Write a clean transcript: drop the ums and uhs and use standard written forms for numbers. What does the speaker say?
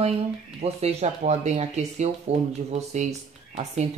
Vocês já podem aquecer o forno de vocês a